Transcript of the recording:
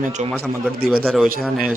ચોમાસામાં ગળદી વધારે હોય છે અને.